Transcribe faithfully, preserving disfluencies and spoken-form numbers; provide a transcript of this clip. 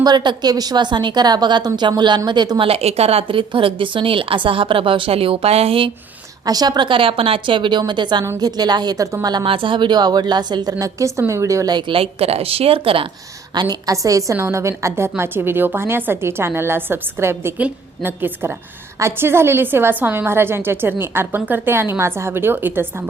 शंभर टक्के विश्वासाने करा. बघा, तुमच्या मुलांमध्ये तुम्हाला एका रात्रीत फरक दिसून येईल असा हा प्रभावशाली उपाय आहे. अशा प्रकारे आपण आजच्या व्हिडिओमध्ये जाणून घेतलेला आहे. तर तुम्हाला माझा हा व्हिडिओ आवडला असेल तर नक्कीच तुम्ही व्हिडिओला एक लाईक करा, शेअर करा आणि असेच नवनवीन अध्यात्माचे व्हिडिओ पाहण्यासाठी चॅनलला सबस्क्राईब देखील नक्कीच करा. आजची झालेली सेवा स्वामी महाराजांच्या चरणी अर्पण करते आणि माझा हा व्हिडिओ इथंच थांबवते.